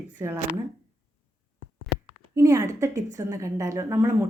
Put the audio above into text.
ടിപ്സുകളാണ്. ഇനി അടുത്ത ടിപ്സ് ഒന്ന് കണ്ടാലോ. നമ്മൾ